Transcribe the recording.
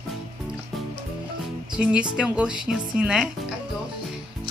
De início tem um gostinho assim, né? É doce.